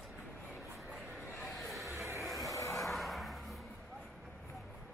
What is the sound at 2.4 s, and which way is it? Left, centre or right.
Vehicle, left.